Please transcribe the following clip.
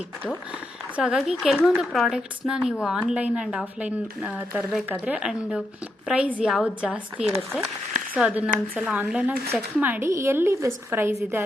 ಸಿಕ್ತು. ಸೊ ಹಾಗಾಗಿ ಕೆಲವೊಂದು ಪ್ರಾಡಕ್ಟ್ಸ್ನ ನೀವು online and offline ತರಬೇಕಾದ್ರೆ and price ಯಾವ್ದು ಜಾಸ್ತಿ ಇರುತ್ತೆ, ಸೊ ಅದನ್ನು ಒಂದ್ಸಲ ಆನ್ಲೈನಲ್ಲಿ ಚೆಕ್ ಮಾಡಿ ಎಲ್ಲಿ ಬೆಸ್ಟ್ ಪ್ರೈಸ್ ಇದೆ.